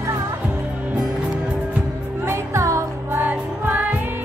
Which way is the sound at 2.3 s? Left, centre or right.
Right.